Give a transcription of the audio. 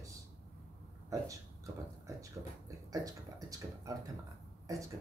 Aç, kapat, aç, kapat, aç, kapa, aç, kapa, artama, aç, kapa.